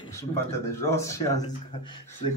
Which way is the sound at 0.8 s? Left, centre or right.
Centre.